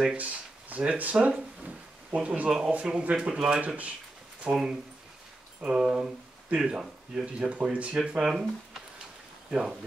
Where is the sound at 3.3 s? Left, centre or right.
Centre.